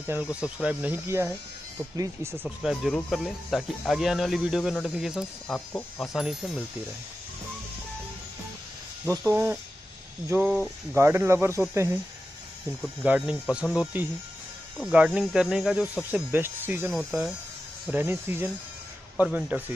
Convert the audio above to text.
Channel को subscribe नहीं किया है तो प्लीज़ इसे सब्सक्राइब ज़रूर कर लें ताकि आगे आने वाली वीडियो के नोटिफिकेशंस आपको आसानी से मिलती रहे। दोस्तों, जो गार्डन लवर्स होते हैं, जिनको गार्डनिंग पसंद होती है, तो गार्डनिंग करने का जो सबसे बेस्ट सीज़न होता है रेनी सीज़न और विंटर सीज़न।